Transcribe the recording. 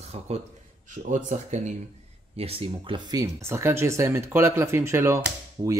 לחכות שעוד שחקנים ישימו קלפים. השחקן שיסיים את כל הקלפים שלו, הוא